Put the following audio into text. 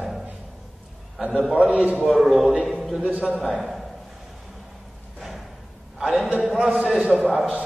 And the bodies were rolling to the sunlight. And in the process of